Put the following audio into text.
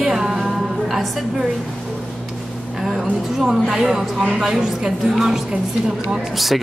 À Sudbury. On est toujours en Ontario et on sera en Ontario jusqu'à demain, jusqu'à 17h30. C'est